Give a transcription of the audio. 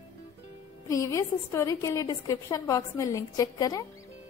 Previous story के लिए description box में लिंक चेक करें।